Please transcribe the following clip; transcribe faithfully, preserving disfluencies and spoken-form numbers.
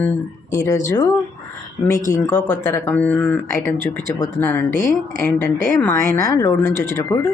ఈరోజు మీకు ఇంకో కొత్త రకం ఐటెం చూపించబోతున్నానండి. ఏంటంటే మా ఆయన లోడ్ నుంచి వచ్చేటప్పుడు.